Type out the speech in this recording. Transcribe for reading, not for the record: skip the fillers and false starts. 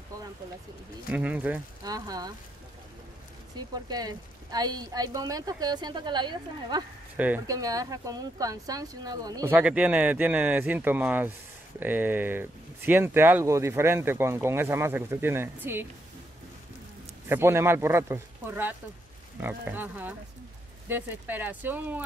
Cobran por la cirugía. Sí. Ajá. Sí, porque hay momentos que yo siento que la vida se me va. Sí. Porque me agarra como un cansancio, una agonía. O sea que tiene síntomas, siente algo diferente con esa masa que usted tiene. Sí. ¿Se pone mal por ratos? Por ratos. Okay. Ajá. Desesperación.